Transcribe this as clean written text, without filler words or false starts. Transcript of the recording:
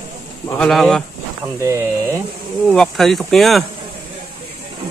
Ma·hala hanga. Tangde. Wak taritokenga.